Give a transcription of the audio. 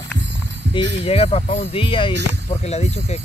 Y llega el papá un día y porque le ha dicho que